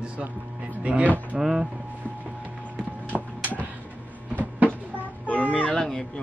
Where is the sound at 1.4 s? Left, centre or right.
Centre.